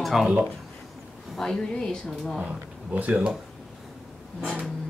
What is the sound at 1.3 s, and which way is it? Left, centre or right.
Speech, centre.